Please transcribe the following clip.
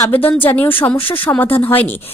আবেদন জানিয়েও সমস্যার সমাধান হয়নি।